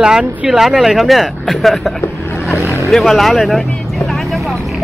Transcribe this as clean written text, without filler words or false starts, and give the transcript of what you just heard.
ร้านชื่อร้านอะไรครับเนี่ย เรียกว่าร้านอะไรนะ มีชื่อร้านจะบอกชื่อ